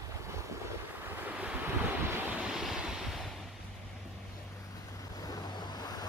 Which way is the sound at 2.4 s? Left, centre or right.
Centre.